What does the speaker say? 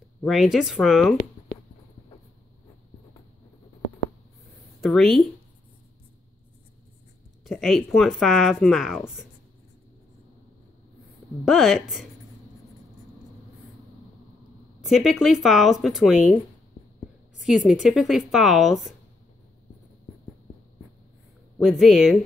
Ranges from 3 to 8.5 miles, but typically falls within